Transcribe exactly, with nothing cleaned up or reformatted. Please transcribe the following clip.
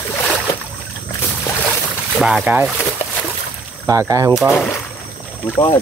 Ba cái. Ba cái không có. Không có.